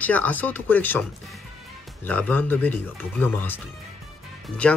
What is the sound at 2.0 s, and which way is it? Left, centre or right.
Speech, centre.